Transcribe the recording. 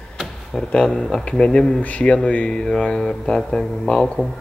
Ar ten akmenim, šienui, ar dar ten malkom.